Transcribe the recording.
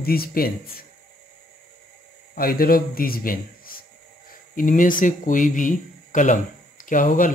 These pens, either of these pens, इनमें से कोई भी कलम क्या होगा?